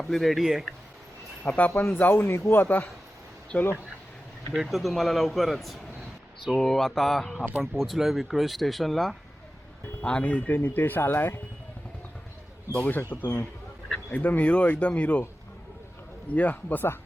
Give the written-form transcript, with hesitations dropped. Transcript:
आपली रेडी आहे. आता आपण जाऊ, निघू आता. चलो, भेटतो तुम्हाला लवकरच. सो आता आपण पोचलो आहे विक्रोळी स्टेशनला आणि इथे नितेश आला आहे. बघू शकता तुम्ही, एकदम हिरो, एकदम हिरो. या, बसा.